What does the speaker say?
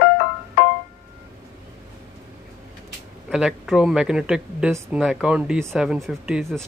Electromagnetic disc Nikon D750 is.